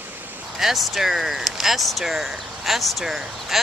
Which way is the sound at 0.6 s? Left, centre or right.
Centre.